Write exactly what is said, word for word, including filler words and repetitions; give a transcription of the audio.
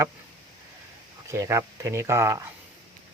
โอเคครับ ทีนี้ก็